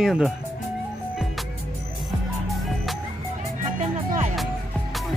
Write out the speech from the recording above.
Lindo.